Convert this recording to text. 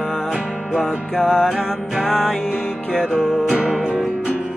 わからないけど。